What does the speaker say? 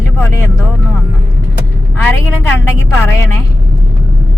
പോലെ എന്തോ ഒന്ന് വന്നു. ആരെങ്കിലും കണ്ടെങ്കിൽ പറയണേ.